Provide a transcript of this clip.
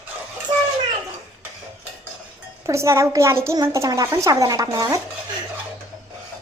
थोडीशी जरा उकळी आली की मग त्याच्यामध्ये आपण साबुदाणा टाकणार आहोत.